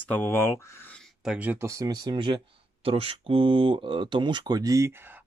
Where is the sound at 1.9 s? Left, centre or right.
Right.